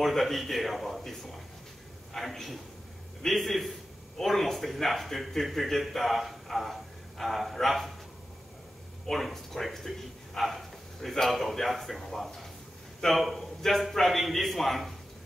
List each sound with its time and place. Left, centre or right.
0.0 s a man's voice: centre
9.0 s a man's voice: centre